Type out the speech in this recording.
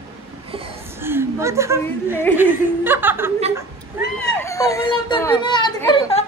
कोमल अवतार भी ना याद कर।